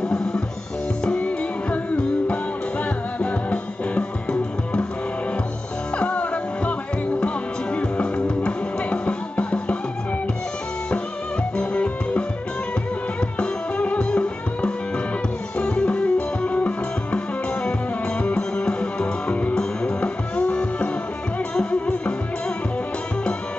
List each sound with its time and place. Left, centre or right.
1.0 s music: left
5.9 s music: left
11.5 s music: left
13.4 s music: left
18.2 s music: left